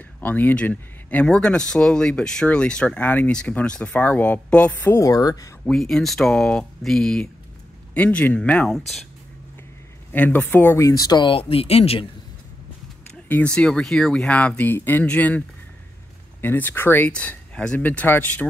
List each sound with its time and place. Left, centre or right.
0.2 s speech: left
1.2 s speech: centre
4.9 s speech: left
5.7 s speech: centre
8.6 s speech: centre
10.1 s speech: left
10.8 s speech: left
13.3 s speech: centre
17.1 s speech: centre